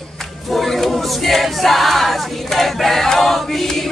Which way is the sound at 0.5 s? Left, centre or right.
Centre.